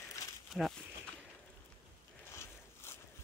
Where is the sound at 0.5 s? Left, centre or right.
Centre.